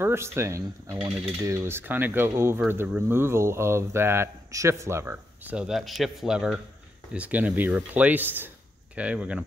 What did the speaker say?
First thing I wanted to do is kind of go over the removal of that shift lever. So that shift lever is going to be replaced. Okay, we're going to